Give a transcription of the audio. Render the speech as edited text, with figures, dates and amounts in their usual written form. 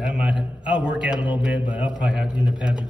I'll work at it a little bit, but I'll probably have to end up having to